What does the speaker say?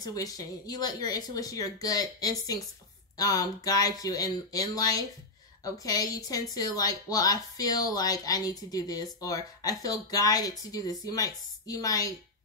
Intuition. You let your intuition, your gut instincts guide you in life. Okay, you tend to like, well, I feel like I need to do this, or I feel guided to do this. You might